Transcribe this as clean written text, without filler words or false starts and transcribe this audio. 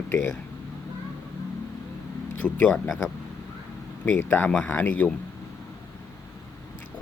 แต่ สุดยอดนะครับ เมตตามหานิยม